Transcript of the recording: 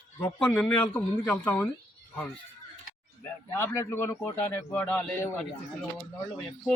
గొప్ప నిర్ణయాలతో ముందుకు వెళ్తామని భావిస్తున్నాం. టాబ్లెట్లు కొనుక్కోవటానికి కూడా లేని పరిస్థితిలో ఉన్నోళ్ళు ఎక్కువ.